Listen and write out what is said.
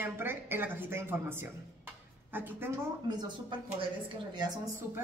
Siempre en la cajita de información. Aquí tengo mis dos superpoderes que en realidad son súper.